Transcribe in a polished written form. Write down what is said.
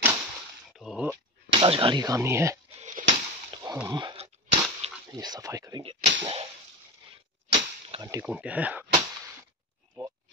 तो आज गाड़ी काम नहीं है, तो हम ये सफाई करेंगे। कांटे कुंटे हैं।